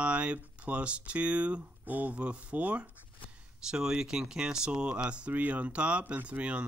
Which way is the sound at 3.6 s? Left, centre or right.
Centre.